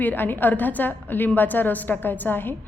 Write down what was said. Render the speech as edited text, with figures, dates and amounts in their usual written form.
आणि अर्धाचा लिंबाचा रस टाकायचा आहे.